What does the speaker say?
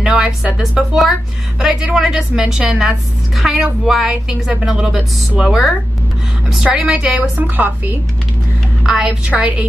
I know I've said this before, but I did want to just mention that's kind of why things have been a little bit slower. I'm starting my day with some coffee. I've tried a